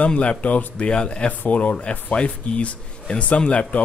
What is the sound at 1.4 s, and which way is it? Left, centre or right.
Speech, left.